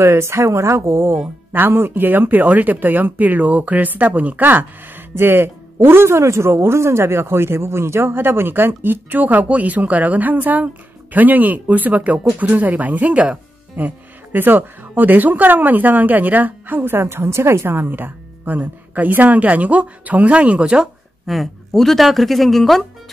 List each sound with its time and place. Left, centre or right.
0.0 s speech: right
1.5 s speech: right
5.1 s speech: right
17.0 s speech: right; by 20.9 s centre
21.3 s speech: centre